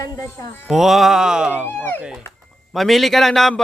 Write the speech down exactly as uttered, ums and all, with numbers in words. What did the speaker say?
Ganda siya. Wow! Okay. Mamili ka ng number.